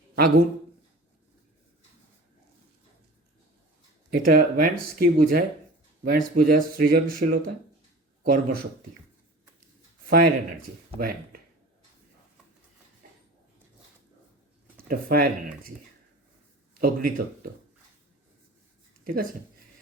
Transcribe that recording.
আগুন। এটা ওয়ান্টস কি বোঝায়? ওয়ান্টস বোঝায় সৃজনশীলতা, কর্মশক্তি, fire energy. Want এটা ফায়ার এনার্জি, অগ্নিতত্ত্ব, ঠিক আছে।